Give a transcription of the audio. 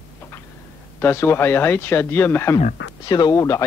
Taasi waxay ahayd Shaadiye Maxamed sida uu u dhacay.